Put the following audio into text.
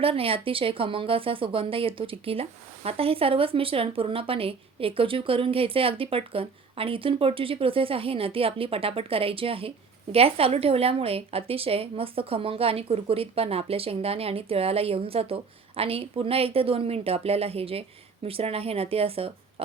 पावडरने अतिशय खमंग असा सुगंध येतो चिक्कीला. आता हे सर्वच मिश्रण पूर्णपणे एकजीव करून घ्यायचं आहे अगदी पटकन. आणि इथून पुढची जी प्रोसेस आहे ना ती आपली पटापट करायची आहे. गॅस चालू ठेवल्यामुळे अतिशय मस्त खमंग आणि कुरकुरीतपणा आपल्या शेंगदाणे आणि तिळाला येऊन जातो. आणि पुन्हा 1 ते 2 मिनटं आपल्याला हे जे मिश्रण आहे ना ते असं.